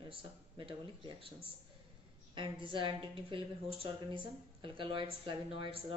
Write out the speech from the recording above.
It's of metabolic reactions. And these are identifiable host organism, alkaloids, flavonoids,